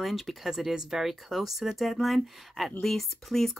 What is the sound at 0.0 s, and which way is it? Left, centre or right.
Speech, centre.